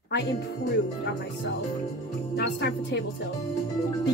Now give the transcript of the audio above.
I improved on myself. Now it's time for table tilt.